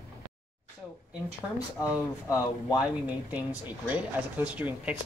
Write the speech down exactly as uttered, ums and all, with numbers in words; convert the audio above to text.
So in terms of uh, why we made things a grid as opposed to doing pixel